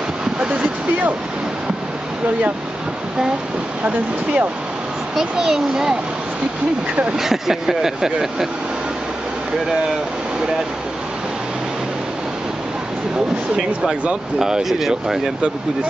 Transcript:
How does it feel, William? Good. How does it feel? Sticky and good. Sticky and good. Sticky and good. That's good. Good adjective. C'est beau, le soleil. Kings, par exemple, lui, Ah ouais, c'est toujours, ouais. il aime pas beaucoup des